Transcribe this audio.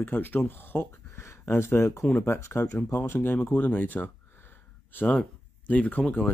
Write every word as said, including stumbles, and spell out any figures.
Coach John Hock as their cornerbacks coach and passing game coordinator. So, leave a comment, guys.